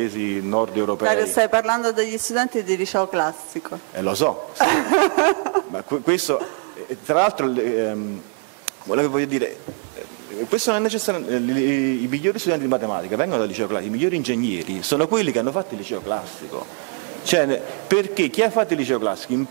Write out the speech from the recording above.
Nord europei. Dario, stai parlando degli studenti di liceo classico. Lo so, ma questo, tra l'altro, quello che voglio dire, questo non è necessario, i migliori studenti di matematica vengono dal liceo classico, i migliori ingegneri sono quelli che hanno fatto il liceo classico. Cioè, perché chi ha fatto il liceo classico